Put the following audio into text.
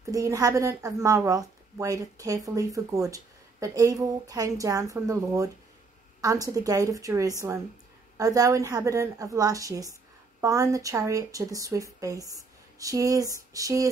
For the inhabitant of Maroth waiteth carefully for good, but evil came down from the Lord unto the gate of Jerusalem. O thou inhabitant of Lachish, bind the chariot to the swift beast. She is